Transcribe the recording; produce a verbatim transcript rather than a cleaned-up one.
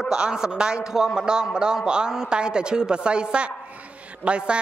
ព្រះអង្គសម្ដែងធម៌ម្ដងម្ដង ព្រះអង្គតែងតែឈឺប្រស័យស័កដោយសារ